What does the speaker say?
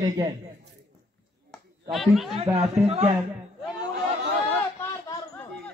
गेंद, काफी बेहतरीन गेंद।